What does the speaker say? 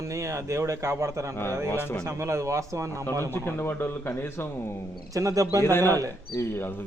ఆ దేవుడే కాపాడతారంటారు కదా, ఇలాంటి సమయంలో అది వాస్తవాన్ని నమ్మాలి. నుంచి కింద పడ్డోళ్ళు కనీసం చిన్న దెబ్బ తగలాలి. అసలు.